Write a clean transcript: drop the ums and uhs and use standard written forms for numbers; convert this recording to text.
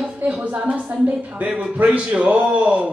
हफ्ते होजाना संडे था। They will praise you. Oh,